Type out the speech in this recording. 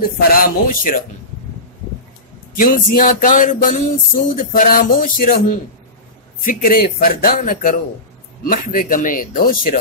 फरामोश रहूं। क्यों ज़ियाकार बनूं सूद फरामोश रहूं, फिक्रे फरदा न करो महवे गमे दोश रहूं।